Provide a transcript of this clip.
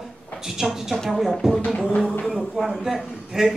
뒤척뒤척하고 옆으로도 모로도 놓고 하는데 대개.